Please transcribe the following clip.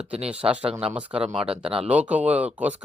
ಸಾಷ್ಟಾಂಗ ನಮಸ್ಕಾರ ಮಾಡಂತ. ಲೋಕಕ್ಕೋಸ್ಕರ.